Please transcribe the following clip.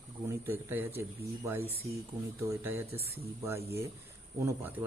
গুণিত এটাই আছে B by C গুণিত এটাই আছে সি বাই এ অনুপাত। এবার।